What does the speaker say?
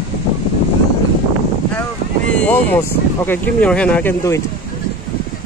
Help me. Almost. Okay, give me your hand. I can do it.